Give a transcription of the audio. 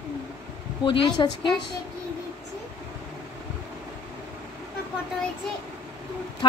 পড়িয়েছে আজকে। কত হয়েছে?